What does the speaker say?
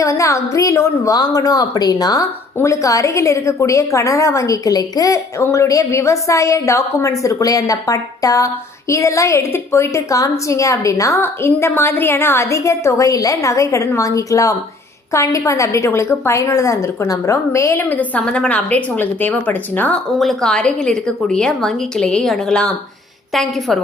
வந்து agri loan வாங்கணும் அப்படின்னா உங்களுக்கு அருகில் இருக்கக்கூடிய கனரா வங்கி கிளைக்கு உங்களுடைய விவசாய டாக்குமெண்ட்ஸ் இருக்குல்லையா, அந்த பட்டா இதெல்லாம் எடுத்துகிட்டு போயிட்டு காமிச்சிங்க அப்படின்னா இந்த மாதிரியான அதிக தொகையில் நகை கடன் வாங்கிக்கலாம். கண்டிப்பாக அந்த அப்டேட் உங்களுக்கு பயனுள்ளதாக இருந்திருக்கும் நம்புகிறோம். மேலும் இது சம்மந்தமான அப்டேட்ஸ் உங்களுக்கு தேவைப்படுச்சுன்னா உங்களுக்கு அருகில் இருக்கக்கூடிய வங்கி கிளையை அணுகலாம். Thank you for.